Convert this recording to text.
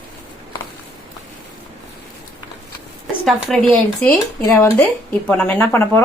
Stuff ready ஆயிடுச்சு. இதை வந்து இப்போ நம்ம என்ன பண்ண போகிறோம்?